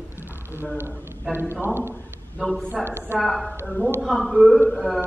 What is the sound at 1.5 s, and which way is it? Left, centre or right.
Speech, right.